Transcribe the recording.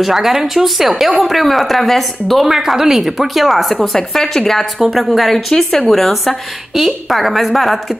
Já garantiu o seu. Eu comprei o meu através do Mercado Livre, porque lá você consegue frete grátis, compra com garantia e segurança e paga mais barato que